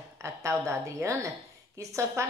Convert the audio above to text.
A tal da Adriana, que só fala.